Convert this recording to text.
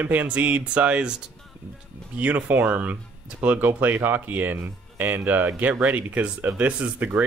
Chimpanzee-sized uniform to go play hockey in, and get ready because this is the great.